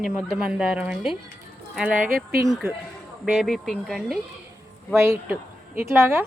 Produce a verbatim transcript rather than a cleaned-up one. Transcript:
ముద్ద మందారం అండి. అలాగే pink, baby pink అండి, వైట్, ఇట్లాగా.